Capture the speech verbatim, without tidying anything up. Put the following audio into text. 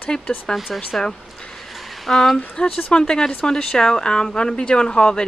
Tape dispenser. So um, that's just one thing I just wanted to show. I'm going to be doing a haul video.